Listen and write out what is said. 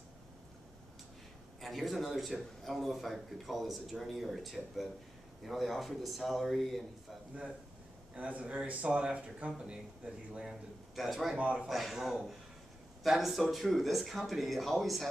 And here's another tip. I don't know if I could call this a journey or a tip, but you know, they offered the salary and he thought. And that's a very sought-after company that he landed. That's right. Modified role. That is so true. This company always has.